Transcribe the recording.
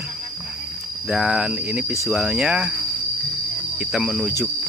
Dan ini visualnya, kita menuju.